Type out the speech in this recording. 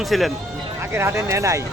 ছিলেন? আগের হাটে নেয় নাই।